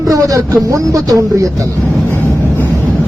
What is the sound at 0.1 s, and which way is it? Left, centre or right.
Speech, right.